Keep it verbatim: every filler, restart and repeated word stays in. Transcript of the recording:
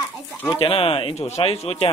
Chúa chả nè, anh chủ sai chúa cha.